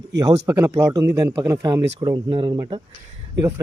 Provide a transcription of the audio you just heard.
ఈ హౌస్ పక్కన ప్లాట్ ఉంది, దాని పక్కన ఫ్యామిలీస్ కూడా ఉంటున్నారు అనమాట. ఇక.